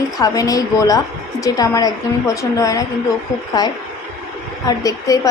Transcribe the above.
খাবেন এই গোলা, যেটা আমার একদমই পছন্দ হয় না, কিন্তু ও খুব খায়। আর দেখতেই।